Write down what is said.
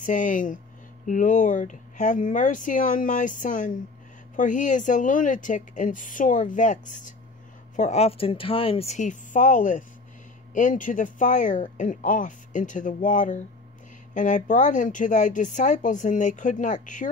Saying, Lord, have mercy on my son, for he is a lunatic and sore vexed. For oftentimes he falleth into the fire and off into the water. And I brought him to thy disciples, and they could not cure.